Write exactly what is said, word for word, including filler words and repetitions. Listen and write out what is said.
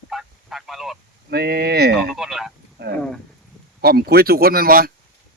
ทักมาโลด นี่ ตอบทุกคนแหละ เออพร้อมคุยทุกคนแมันบ่